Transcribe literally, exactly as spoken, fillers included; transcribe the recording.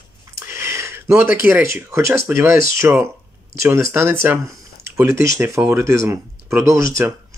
Ну, отакі речі. Хоча сподіваюся, що цього не станеться. Політичний фаворитизм продовжиться.